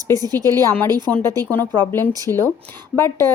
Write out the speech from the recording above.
Specifically আমার এই ফোনটাতেই কোনো প্রবলেম ছিল, বাট।